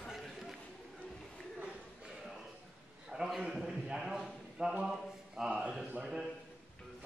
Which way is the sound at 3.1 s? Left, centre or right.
Centre.